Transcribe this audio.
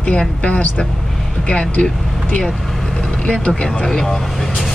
Tien päästä kääntyy tie lentokentälle.